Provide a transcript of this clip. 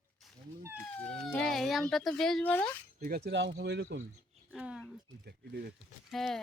হ্যাঁ, এই আমটা তো বেশ বড়। এই গাছের আম সব এরকমই। ওই দেখ, এই দেখ। হ্যাঁ।